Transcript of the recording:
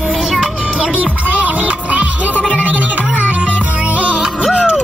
Can't be playing.